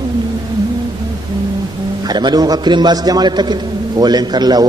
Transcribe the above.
Hadamadiŋo ka kirimbaasi jamaa le takita. Wo lenkarila wo.